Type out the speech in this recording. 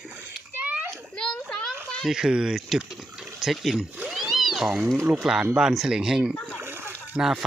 หนึ่งสอง นี่คือจุดเช็คอิน ของลูกหลานบ้านเสลงแห้ง หน้า